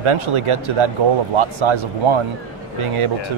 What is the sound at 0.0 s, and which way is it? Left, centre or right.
Speech, right.